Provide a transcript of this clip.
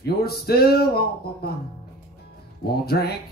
You're still on my mind. Won't drink.